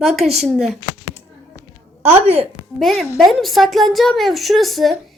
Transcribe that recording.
Bakın şimdi. Abi benim saklanacağım ev şurası.